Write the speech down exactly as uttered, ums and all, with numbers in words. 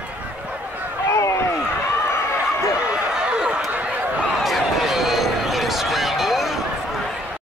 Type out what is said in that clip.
Kimbrough, little scramble.